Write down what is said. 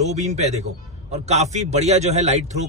Low beam पे है देखो, और काफी बढ़िया जो है लाइट थ्रो।